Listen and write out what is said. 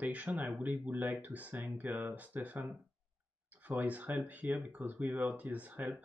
I really would like to thank Stefan for his help here, because without his help,